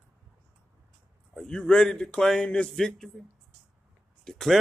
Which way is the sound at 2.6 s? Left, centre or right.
Centre.